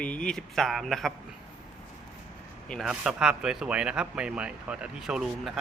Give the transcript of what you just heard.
ปี 23 นะครับ นี่นะครับ สภาพสวยๆนะครับ ใหม่ๆ ถอดจากที่โชว์รูมนะครับ